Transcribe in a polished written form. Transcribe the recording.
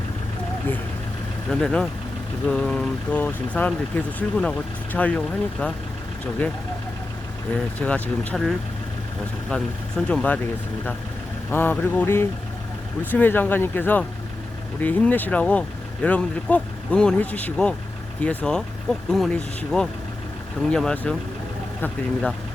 예, 그러면은 지금 또 지금 사람들이 계속 출근하고 주차하려고 하니까 이쪽에, 예, 제가 지금 차를 잠깐 손 좀 봐야 되겠습니다. 아, 그리고 우리 추미애 장관님께서 우리 힘내시라고 여러분들이 꼭 응원해 주시고 뒤에서 꼭 응원해 주시고 격려 말씀 부탁드립니다.